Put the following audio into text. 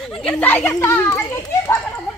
गे दाइ गे दाइ, की भऽ गेल हमर?